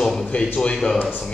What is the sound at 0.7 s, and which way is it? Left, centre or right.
Speech, centre.